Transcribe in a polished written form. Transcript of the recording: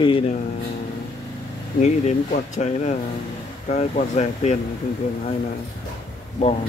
Khi là nghĩ đến quạt cháy là các cái quạt rẻ tiền thường thường hay là bỏ.